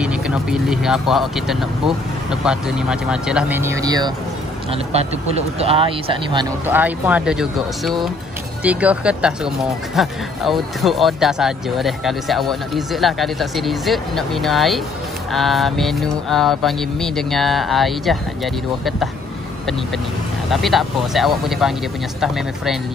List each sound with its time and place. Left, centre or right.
0.0 s speech: centre
6.6 s speech: centre
20.4 s speech: centre